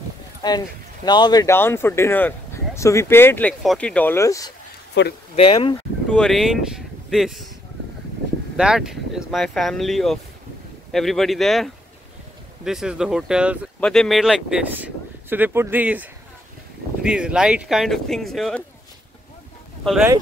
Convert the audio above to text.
And now we're down for dinner. So we paid like $40 for them to arrange this. That is my family of everybody there. This is the hotels, but they made like this. So they put these light kind of things here. All right.